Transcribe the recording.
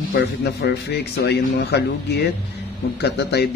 Perfect na perfect. So ayun mga kalugit, mag-cut na tayo.